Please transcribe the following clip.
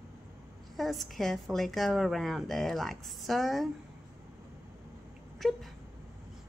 Just carefully go around there like so. Drip.